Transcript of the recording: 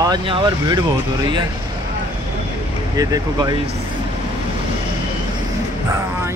आज यहाँ पर भीड़ बहुत हो रही है। ये देखो गाइस।